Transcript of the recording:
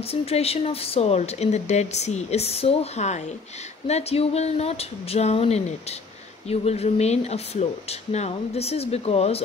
Concentration of salt in the Dead Sea is so high that you will not drown in it. You will remain afloat. Now, this is because